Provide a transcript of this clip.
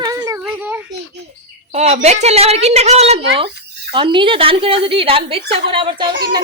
ও বেচলে আবার কিনা খাওয়া লাগবো। আর নিজে ধান করে যদি ধান বেচা পরে আবার চাউল কিনা।